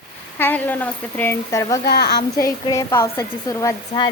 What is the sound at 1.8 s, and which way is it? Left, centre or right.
Speech, left.